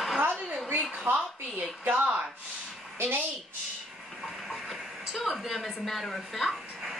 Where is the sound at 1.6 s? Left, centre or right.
Right.